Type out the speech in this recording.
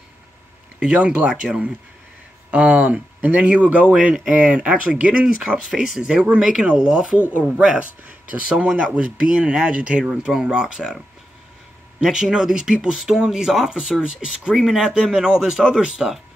A young black gentleman. And then he would go in and actually get in these cops' faces. They were making a lawful arrest to someone that was being an agitator and throwing rocks at him. Next thing you know, these people stormed these officers, screaming at them and all this other stuff.